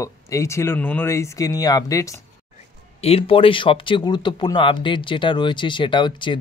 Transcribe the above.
এই ছিল নুনো রেইসকে নিয়ে আপডেটস। এরপরে সবচেয়ে গুরুত্বপূর্ণ আপডেট যেটা রয়েছে সেটা হচ্ছে